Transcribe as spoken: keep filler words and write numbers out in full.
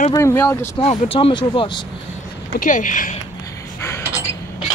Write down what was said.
I bring Meowth to spawn, but Thomas with us. Okay.